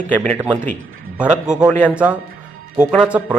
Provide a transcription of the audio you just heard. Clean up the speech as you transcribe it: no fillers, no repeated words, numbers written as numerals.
Cabinet मंत्री भरत गोगावले यांचा कोकणाचा.